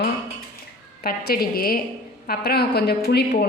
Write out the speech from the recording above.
பச்சடிக்கு. அப்புறம் கொஞ்சம் புளி போடணும்.